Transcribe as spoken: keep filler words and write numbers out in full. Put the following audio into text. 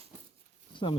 Tak samo.